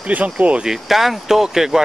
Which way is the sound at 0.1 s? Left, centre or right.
Right.